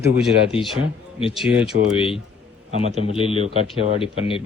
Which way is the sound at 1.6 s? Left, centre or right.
Centre.